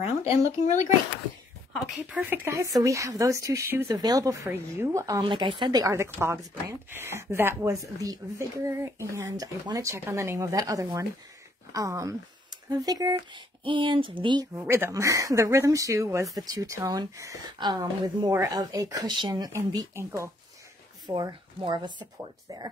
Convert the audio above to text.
Around and looking really great. Okay, perfect, guys. So we have those two shoes available for you. Like I said, they are the Clogs brand. That was the Vigor, and I want to check on the name of that other one. Vigor and the Rhythm. The Rhythm shoe was the two-tone with more of a cushion in the ankle for more of a support there.